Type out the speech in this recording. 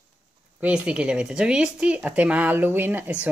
Questi che li avete già visti, a tema Halloween, e sono